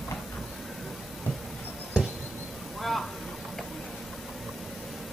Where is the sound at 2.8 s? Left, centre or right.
Centre.